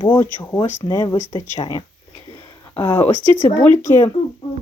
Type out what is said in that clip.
Чогось не вистачає. Ось ці цибульки.